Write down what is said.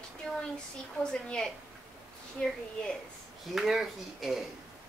Doing sequels, and yet here he is. Here he is.